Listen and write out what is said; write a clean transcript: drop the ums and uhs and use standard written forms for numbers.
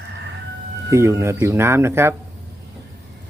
ที่อยู่เหนือผิวน้ำนะครับ